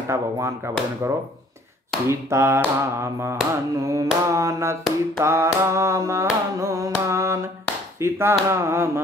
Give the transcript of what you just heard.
भगवान का भजन करो। सीताराम हनुमान, सीताराम हनुमान, सीताराम।